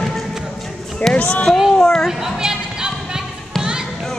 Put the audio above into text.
There's four. Are we at the back at the front?